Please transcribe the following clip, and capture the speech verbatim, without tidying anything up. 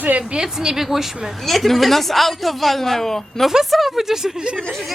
Biec nie biegłyśmy. Nie, ty No bo nas auto walnęło. No bo co przecież?